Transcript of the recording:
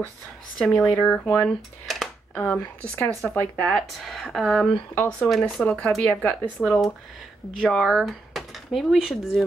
Stimulator one. Just kind of stuff like that. Also in this little cubby, I've got this little jar. Maybe we should zoom.